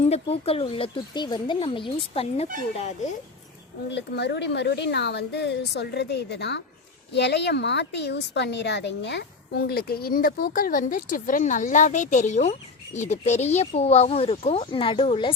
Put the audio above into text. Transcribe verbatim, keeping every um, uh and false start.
இந்த பூக்கள் உள்ள துத்தி வந்து நம்ம யூஸ் பண்ணக்கூடாது. உங்களுக்கு மறுபடி மறுபடியும் நான் வந்து சொல்கிறது இதுதான், இலையை மாற்றி யூஸ் பண்ணிடாதீங்க. உங்களுக்கு இந்த பூக்கள் வந்து டிஃப்ரெண்ட் நல்லாவே தெரியும். இது பெரிய பூவாகவும் இருக்கும், நடுவில்.